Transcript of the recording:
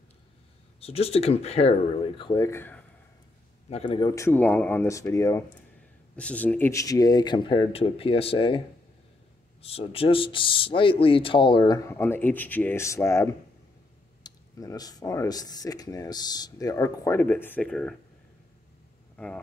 So just to compare really quick, I'm not going to go too long on this video. This is an HGA compared to a PSA. So just slightly taller on the HGA slab. And then as far as thickness, they are quite a bit thicker.